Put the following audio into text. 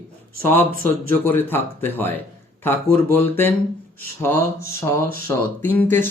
সব সহ্য করে থাকতে হয়। ঠাকুর বলতেন স স স, তিনটে।